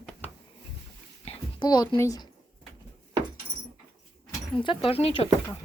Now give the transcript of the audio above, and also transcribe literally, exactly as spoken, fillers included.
Плотний. Ну, це теж нічого така.